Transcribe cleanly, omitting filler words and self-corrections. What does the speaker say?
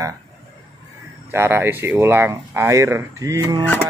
Cara isi ulang air di.